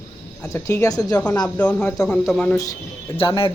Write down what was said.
আচ্ছা ঠিক আছে, যখন আপ ডাউন হয় তখন তো মানুষ জানায়।